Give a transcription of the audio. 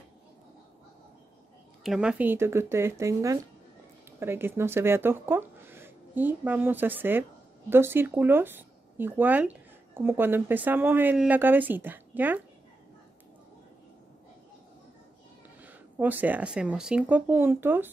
Lo más finito que ustedes tengan para que no se vea tosco. Y vamos a hacer dos círculos igual como cuando empezamos en la cabecita, ¿ya? O sea, hacemos 5 puntos.